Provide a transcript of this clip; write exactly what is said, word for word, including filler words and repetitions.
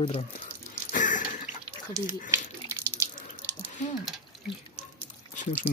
ꯀꯔꯤꯒꯤ? ꯎꯝ꯫ ꯁꯦꯝ.